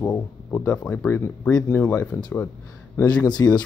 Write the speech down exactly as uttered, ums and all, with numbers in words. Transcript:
Will, will definitely breathe, breathe new life into it. And as you can see, this